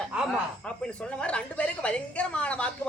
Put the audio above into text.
ஆமா. அப்படின்னு சொன்ன மாதிரி ரெண்டு பேருக்கு பயங்கரமான வாக்கு.